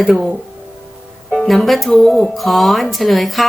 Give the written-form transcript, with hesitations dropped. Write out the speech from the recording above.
ดุ Number two ค้อนเฉลยค่ะ